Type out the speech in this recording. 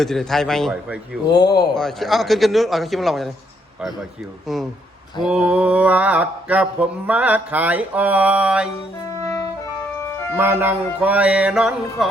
จะได้ไทยไหม อ้อยไฟคิว โอ้ อ้อยเอาขึ้นขึ้นดูอ้อยไฟคิวมันลองอย่างไร อ้อยไฟคิว อืม พวกกับผมมาขายอ้อย มานั่งคอยนอนค